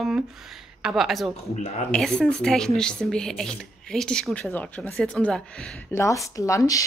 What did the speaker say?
Aber also Rouladen, essenstechnisch sind wir hier echt richtig gut versorgt. Und das ist jetzt unser Last Lunch.